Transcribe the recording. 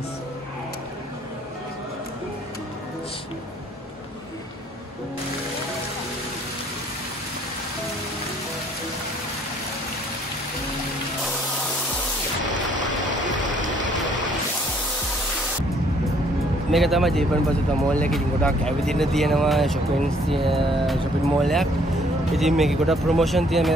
මේක තමයි ඉබන් බතුතා මෝල් එක. ඉතින් ගොඩක් ඇවිදින්න තියෙනවා, ෂොපින් මෝල් එකක්. ඉතින් මේකේ ගොඩක් ප්‍රොමෝෂන් තියෙනවා.